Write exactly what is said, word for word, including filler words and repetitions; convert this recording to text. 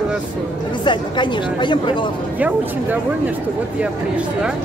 Обязательно, конечно. Пойдем проголосуем. Я, я очень довольна, что вот я пришла.